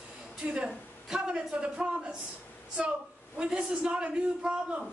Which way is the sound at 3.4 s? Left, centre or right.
Centre.